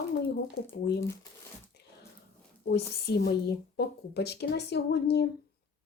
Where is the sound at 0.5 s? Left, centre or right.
Left.